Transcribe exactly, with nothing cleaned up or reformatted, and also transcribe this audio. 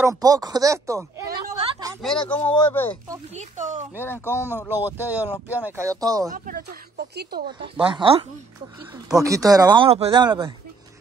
Un poco de esto. Miren cómo voy, ve. Poquito. Miren cómo me lo boté yo en los pies, me cayó todo. No, pero yo poquito botaste. Va, ¿ah? Poquito. Poquito era, vámonos, pues, déjame, pues.